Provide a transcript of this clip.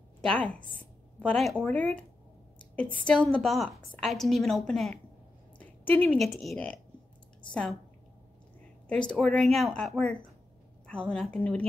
Guys, what I ordered, it's still in the box. I didn't even open it. Didn't even get to eat it. So there's the ordering out at work. Probably not gonna do it again.